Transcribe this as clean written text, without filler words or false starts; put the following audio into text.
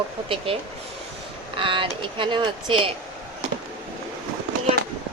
পক্ষ থেকে। আর এখানে হচ্ছে।